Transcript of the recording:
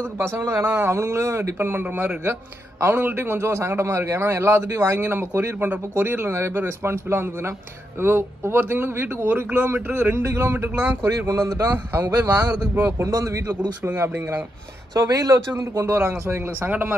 பசங்களும் ஏன்னா அவனுங்களும் டிபெண்ட் பண்ணுற மாதிரி இருக்குது, அவனுங்கள்ட்டையும் கொஞ்சம் சங்கடமாக இருக்குது. ஏன்னா எல்லாத்துட்டையும் வாங்கி நம்ம கொரியர் பண்ணுறப்போ கொரியரில் நிறைய பேர் ரெஸ்பான்சிபிளாக வந்து பார்த்தீங்கன்னா ஒவ்வொருத்தங்களுக்கும் வீட்டுக்கு 1 கிலோமீட்டரு 2 கிலோமீட்டருக்குலாம் கொரியர் கொண்டு வந்துட்டோம். அவங்க போய் வாங்குறதுக்கு கொண்டு வந்து வீட்டில் கொடுக்க சொல்லுங்க அப்படிங்கிறாங்க. ஸோ வெயிலில் வச்சு வந்துட்டு கொண்டு வராங்க. ஸோ எங்களுக்கு சங்கடமாக.